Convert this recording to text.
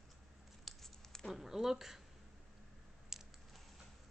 One more look.